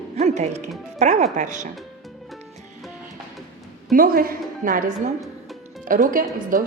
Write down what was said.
Гантельки. Вправа перша. Ноги нарізно, руки вздовж.